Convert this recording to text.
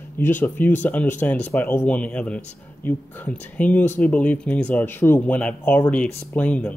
You just refuse to understand despite overwhelming evidence. You continuously believe things that are true when I've already explained them.